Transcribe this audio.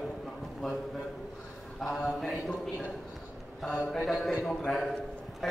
Warahmatullahi wabarakatuh. Mengenai topik lah, peredaran teknokrat.